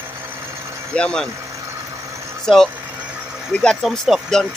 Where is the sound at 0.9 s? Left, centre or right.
Centre.